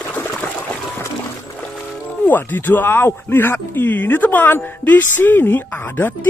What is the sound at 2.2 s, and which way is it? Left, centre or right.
Speech, left.